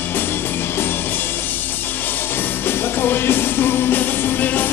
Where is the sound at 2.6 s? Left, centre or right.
Left.